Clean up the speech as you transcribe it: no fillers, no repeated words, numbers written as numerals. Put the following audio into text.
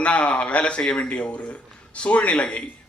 வேலை செய்ய வேண்டிய ஒரு சூழ்நிலையை.